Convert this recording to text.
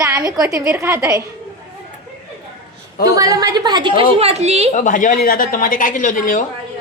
आम्ही कोथिंबीर खातोय. तुम्हाला माझी भाजी कशी वाटली? हो, भाजीवाली जातात, टमाटे काय किलो दिले हो?